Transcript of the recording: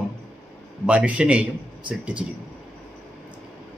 മനുഷ്യനെയും സൃഷ്ടിച്ചിരിക്കുന്നു.